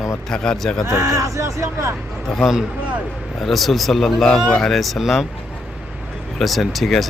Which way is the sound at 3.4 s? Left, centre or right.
Centre.